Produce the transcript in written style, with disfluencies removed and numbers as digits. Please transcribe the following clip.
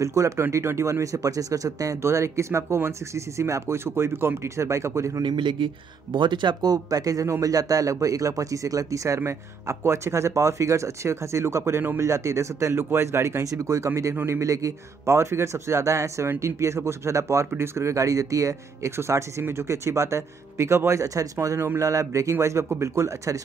बिल्कुल आप 2021 में इसे परचेस कर सकते हैं। 2021 में आपको 160 सीसी में आपको इसको कोई भी कॉम्पिटिटर बाइक आपको देखने को नहीं मिलेगी। बहुत अच्छा आपको पैकेज देखने को मिल जाता है, लगभग 1,25,000 1,30,000 में आपको अच्छे खासे पावर फिगर्स, अच्छे खासे लुक आपको देखने को मिल जाती है। देख सकते हैं लुक वाइज गाड़ी कहीं से भी कोई कमी देखने को नहीं मिलेगी। पावर फिगर सबसे ज़्यादा है, 17 PS आपको सबसे ज़्यादा पावर प्रोड्यूस करके गाड़ी देती है 160 सीसी में, जो कि अच्छी बात है। पिकअप वाइज अच्छा रिस्पॉन्स देखने को मिलने वाला है, ब्रेकिंग वाइज भी आपको बिल्कुल अच्छा।